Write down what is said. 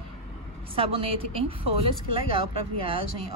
Sabonete em folhas, que legal pra viagem.